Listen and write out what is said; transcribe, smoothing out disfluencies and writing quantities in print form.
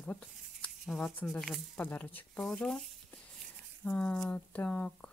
Вот, Ватсон даже подарочек положила. Так.